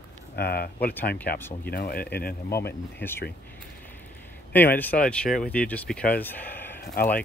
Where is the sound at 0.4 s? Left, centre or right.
Left.